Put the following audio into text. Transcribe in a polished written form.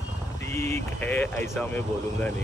ठीक है, ऐसा मैं बोलूँगा नहीं।